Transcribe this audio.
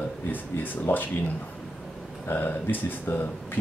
Is lodged in. This is the